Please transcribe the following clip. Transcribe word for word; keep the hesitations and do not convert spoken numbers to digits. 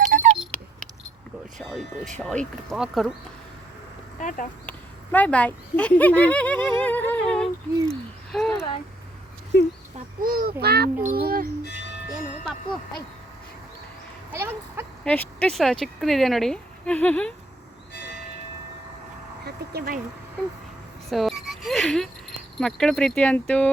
ಗೋಶಾಯಿ ಗೋಶಾಯಿ ಕೃಪಾಕರು. ಟಾಟಾ, ಬಾಯ್ ಬಾಯ್. ಪಾಪು ಪಾಪು, ಏನು ಪಾಪು? ಐ ಅಲ್ಲೇ ಹೋಗ್. ಎಷ್ಟು ಸ ಚಿಕ್ಕದಿದೆ ನೋಡಿ. ಹತ್ತಕ್ಕೆ ಬಾಯ್. ಸೊ ಮಕ್ಕಳ ಪ್ರೀತಿ ಅಂತೂ.